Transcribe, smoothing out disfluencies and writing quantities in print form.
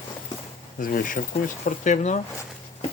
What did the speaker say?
З вишивкою спортивною.